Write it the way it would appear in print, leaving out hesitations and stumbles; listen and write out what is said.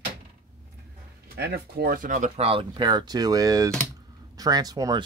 And of course, another product to compare it to is Transformers